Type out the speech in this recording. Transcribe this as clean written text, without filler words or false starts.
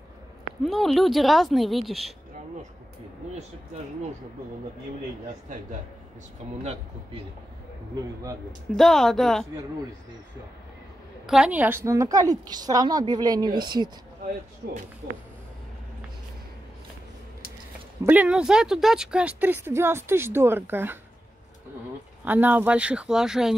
Ну, люди разные, видишь. Все равно ж купили. Ну, если бы даже нужно было на объявление оставить, да, если кому надо, купили. Ну и ладно. Да, да. Свернулись, да и все. Конечно, на калитке все равно объявление висит. А это что? Что? Блин, ну за эту дачу, конечно, 390 тысяч дорого. Угу. Она в больших вложениях.